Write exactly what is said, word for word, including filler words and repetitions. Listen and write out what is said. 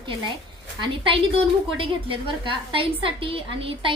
केलाय आणि ताईंनी दोन मुकोटे घेतलेत बरं का ताईंसाठी आणि ताई.